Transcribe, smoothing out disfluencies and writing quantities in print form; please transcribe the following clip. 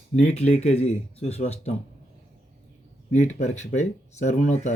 Neat leakage సుస్పష్టం. Neat పరీక్షపై సర్వోన్నత.